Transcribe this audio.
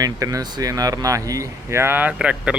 Maintenance येणार नाही. या ट्रॅक्टर.